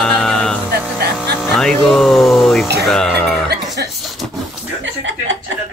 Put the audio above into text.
아이고, 이쁘다.